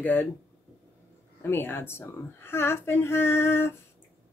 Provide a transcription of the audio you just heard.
Good. Let me add some half and half.